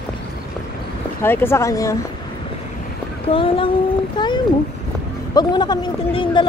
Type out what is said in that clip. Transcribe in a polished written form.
Sabi ko sa kanya, kung ano lang kaya mo. Huwag mo na kami intindihin dalawa.